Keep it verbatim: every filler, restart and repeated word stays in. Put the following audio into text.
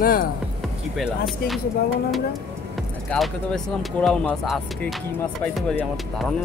না কি পেলাম আজকে? কিছু পাবো না আমরা। কালকে তো পেয়েছিলাম কোরাল মাছ, আজকে কি মাছ পাইতে পারি আমার ধারণা।